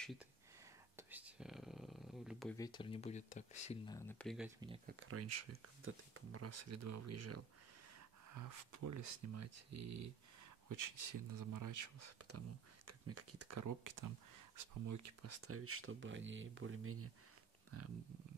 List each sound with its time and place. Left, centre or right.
0.9 s speech: centre
4.8 s speech: right
8.3 s speech: right
10.7 s speech: right